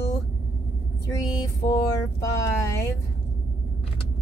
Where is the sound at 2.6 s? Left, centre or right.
Centre.